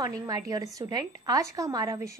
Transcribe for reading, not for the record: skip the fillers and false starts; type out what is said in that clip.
Morning my dear student. आज का हमारा विषय।